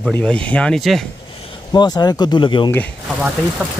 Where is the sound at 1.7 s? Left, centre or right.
Left.